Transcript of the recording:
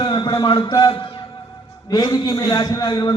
ಅರ್ಪಣೆ ಮಾಡುತ್ತಾ ವೇದಿಕೆ ಮೇಲೆ ಆಸೀನರಾಗಿರುವ.